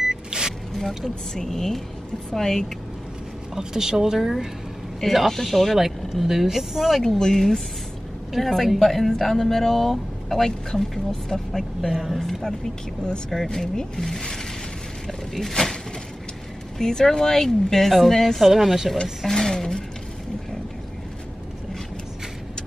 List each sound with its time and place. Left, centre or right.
0.1 s vehicle: centre
0.7 s speech: centre
3.5 s speech: centre
5.0 s a man's voice: centre
7.0 s a man's voice: centre
11.9 s a man's voice: centre
15.0 s a sound: centre
16.7 s speech: centre
19.2 s a sound: centre